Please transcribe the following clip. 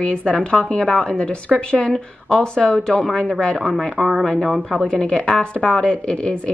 That I'm talking about in the description. Also, don't mind the red on my arm. I know I'm probably gonna get asked about it. It is a